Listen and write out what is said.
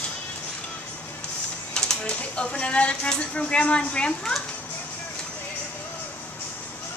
Want to open another present from Grandma and Grandpa?